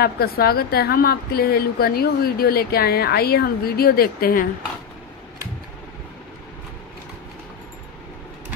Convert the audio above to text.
आपका स्वागत है। हम आपके लिए हेलू का न्यू वीडियो लेके आए हैं। आइए हम वीडियो देखते हैं।